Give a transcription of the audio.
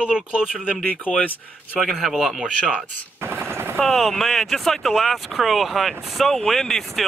A little closer to them decoys so I can have a lot more shots. Oh man, just like the last crow hunt, it's so windy still.